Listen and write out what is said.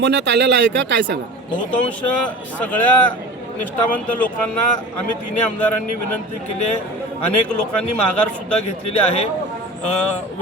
थांबवण्यात आलेला आहे का, काय सांगा? बहुतांश सगळ्या निष्ठावंत लोकांना आम्ही तिन्ही आमदारांनी विनंती केली आहे. अनेक लोकांनी माघारसुद्धा घेतलेली आहे.